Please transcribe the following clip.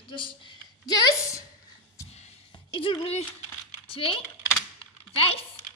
Dus ik doe nu 2, 5.